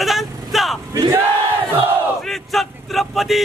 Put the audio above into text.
Shri Chhatrapati.